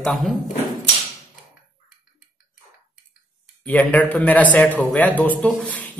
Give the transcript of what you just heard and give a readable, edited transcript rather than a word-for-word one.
हूं। ये 100 पे मेरा सेट हो गया दोस्तों।